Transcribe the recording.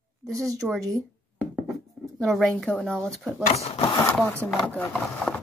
This is Georgie. Little raincoat and all. Let's box him back up.